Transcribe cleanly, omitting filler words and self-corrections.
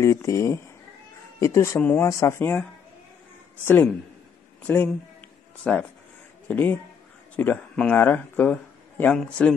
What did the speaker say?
Itu semua shaftnya slim, slim shaft. Jadi sudah mengarah ke yang slim.